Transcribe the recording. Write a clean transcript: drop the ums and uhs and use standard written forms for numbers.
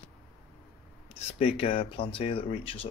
This big plant here that reaches